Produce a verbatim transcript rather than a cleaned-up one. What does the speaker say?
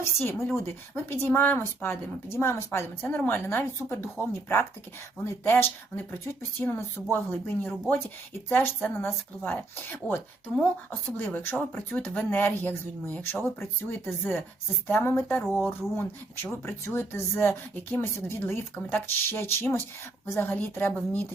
Всі, ми люди, ми підіймаємось, падаємо, підіймаємось, падаємо. Це нормально. Навіть супердуховні практики, вони теж вони працюють постійно над собою в глибинній роботі, і це ж це на нас впливає. От, тому особливо, якщо ви працюєте в енергіях з людьми, якщо ви працюєте з системами таро, рун, якщо ви працюєте з якимись відливками, так, ще чимось, взагалі треба вміти.